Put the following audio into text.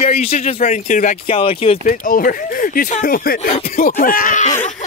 You should just run into the back of Cadillac. He was bent over. You just went.